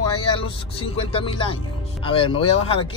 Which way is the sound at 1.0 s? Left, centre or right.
Centre.